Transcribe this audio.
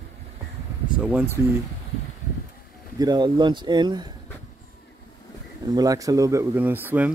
So once we get our lunch in and relax a little bit, we're gonna swim.